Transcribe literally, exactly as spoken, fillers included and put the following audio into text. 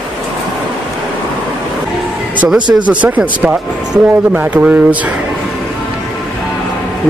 So this is the second spot for the Macaroos.